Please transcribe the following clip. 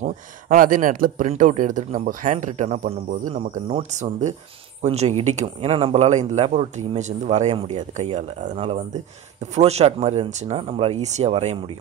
ஆனால் அதே நேரத்தில் பிரிண்ட் அவுட் எடுத்துகிட்டு நம்ம ஹேண்ட் ரிட்டனாக பண்ணும்போது நமக்கு நோட்ஸ் வந்து கொஞ்சம் இடிக்கும். ஏன்னா நம்மளால் இந்த லேபரேட்டரி இமேஜ் வந்து வரைய முடியாது கையால். அதனால் வந்து இந்த ஃப்ளோ சார்ட் மாதிரி இருந்துச்சுன்னா நம்மளால் ஈஸியாக வரைய முடியும்.